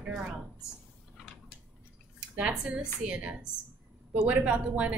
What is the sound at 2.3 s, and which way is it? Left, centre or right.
A woman's voice, centre.